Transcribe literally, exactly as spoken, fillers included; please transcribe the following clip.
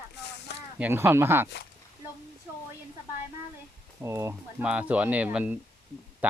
อยากนอนมาก อยากนอนมาก ลมโชยเย็นสบายมากเลย โอ้มาสวนเนี่ยมัน